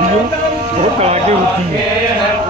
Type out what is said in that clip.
बहुत कड़ाके होती है।